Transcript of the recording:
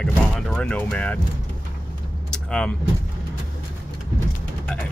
Vagabond or a Nomad.